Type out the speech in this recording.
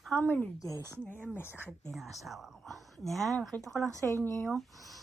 How many days? Ngayon may sakit din ang asawa ko. Yan, makita ko lang sa inyo yung